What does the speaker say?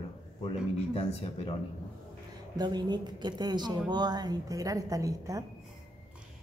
Por la militancia peronismo. Dominique, ¿qué te llevó a integrar esta lista?